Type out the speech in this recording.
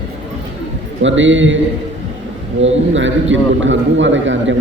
วันนี้ ผมนายพิจิตรบุญทันผู้ว่าราชการจัง